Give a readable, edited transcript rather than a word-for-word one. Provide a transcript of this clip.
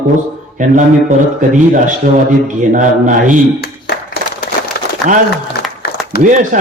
नकोस, ह्यांना मी परत कधीही राष्ट्रवादीत घेणार नाही. आज वेळ.